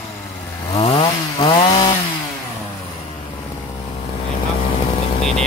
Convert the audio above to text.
Máy móc cực kỳ đẹp.